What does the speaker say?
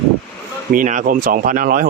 มีนาคม